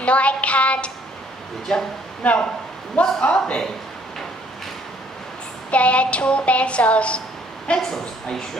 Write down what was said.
No, I can't. Good job. Now, what are they? They are two pencils. Pencils, are you sure?